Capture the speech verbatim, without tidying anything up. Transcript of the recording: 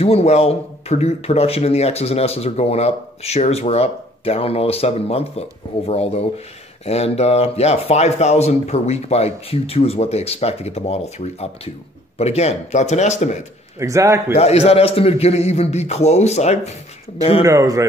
Doing well. Produ- production in the X's and S's are going up. Shares were up, down on a seven month overall though. And uh, yeah, five thousand per week by Q two is what they expect to get the Model three up to. But again, that's an estimate. Exactly. That, is that estimate gonna even be close? I, man. Who knows right